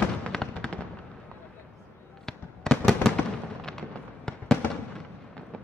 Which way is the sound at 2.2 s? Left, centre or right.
Centre.